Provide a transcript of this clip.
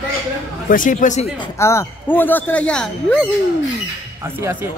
Pues sí, pues sí. Ah, 1, 2, 3, ya. ¡Yujú! Así, así.